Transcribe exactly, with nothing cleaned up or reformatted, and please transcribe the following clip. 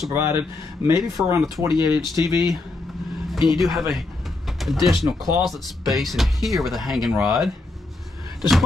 Provided, maybe for around a twenty-eight inch T V. And you do have a additional closet space in here with a hanging rod. Just